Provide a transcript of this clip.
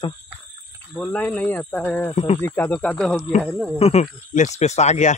बोलना ही नहीं आता है सर जी, कादो कादो हो गया है ना। लेस पेसा गया।